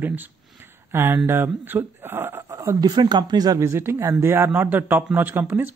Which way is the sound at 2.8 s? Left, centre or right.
Right.